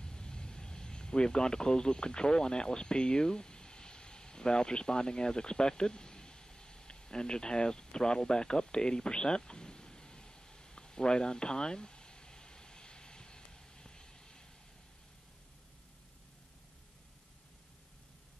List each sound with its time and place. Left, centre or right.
0.0 s vehicle: centre